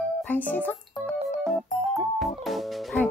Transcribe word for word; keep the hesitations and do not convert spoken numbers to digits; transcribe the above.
발 씻어? 응? 발.